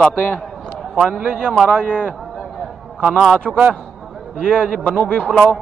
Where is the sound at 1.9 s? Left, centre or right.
Left.